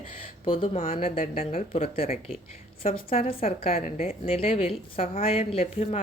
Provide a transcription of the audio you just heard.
പൊതുമാനദണ്ഡങ്ങൾ പുറത്തിറക്കി. സംസ്ഥാന സർക്കാരിന്റെ നിലവിൽ സഹായം.